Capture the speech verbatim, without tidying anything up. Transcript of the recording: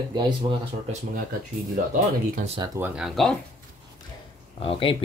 Guys, mga kasortes, mga ka-three D Lotto, nagikan sa tuwang angle. Okay.